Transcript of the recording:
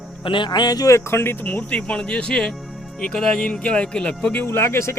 અને અહીંયા જો એક ખંડિત મૂર્તિ પણ જે છે એ કદાચ એમ કહેવાય કે લગભગ એવું લાગે છે.